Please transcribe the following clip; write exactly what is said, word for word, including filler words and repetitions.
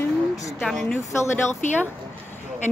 Down in New Philadelphia.